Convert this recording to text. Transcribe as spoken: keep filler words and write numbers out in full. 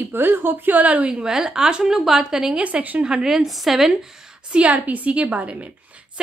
People, hope you all are doing well. आज हम लोग बात करेंगे section one hundred seven C R P C के बारे में।